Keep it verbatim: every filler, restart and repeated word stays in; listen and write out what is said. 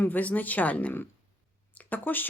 Визначальним. Також.